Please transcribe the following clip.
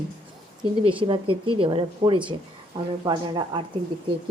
কিন্তু বেশিরভাগ ক্ষেত্রেই ডেভেলপ করেছে। আপনার পার্টনাররা আর্থিক দিক থেকে।